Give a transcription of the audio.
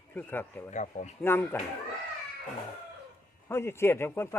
คือคักแต่ว่า ครับผม นำกัน เฮาสิเทศน์ให้คนฟั